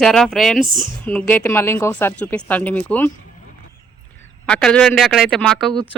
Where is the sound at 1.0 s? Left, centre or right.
Centre.